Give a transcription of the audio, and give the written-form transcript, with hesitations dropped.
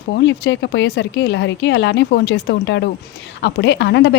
Phone lift చేయకపోయేసరికి లహరికి అలానే phone చేస్తూ ఉంటాడు. అప్పుడే ఆనంద.